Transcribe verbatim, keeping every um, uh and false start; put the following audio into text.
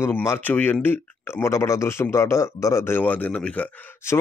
మార్చివేయండి. Tomato పంట అదృష్టం తాట, ధర దైవాధీనం. ఇక శివ.